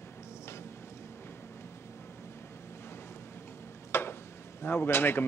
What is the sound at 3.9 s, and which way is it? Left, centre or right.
Tick-tock, left.